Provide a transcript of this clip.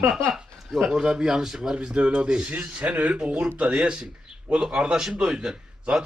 Yok, orada bir yanlışlık var, bizde öyle o değil. Sen öyle o grupta değilsin. O da, kardeşim de o yüzden. Zaten.